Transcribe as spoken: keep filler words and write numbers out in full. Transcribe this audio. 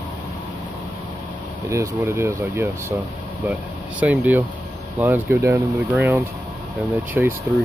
It is what it is, I guess. So, but same deal. Lines go down into the ground and they chase through.